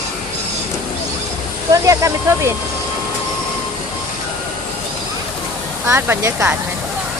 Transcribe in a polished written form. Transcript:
เพื่อนเรียกกันเป็นโชบิ อาดบรรยากาศไหม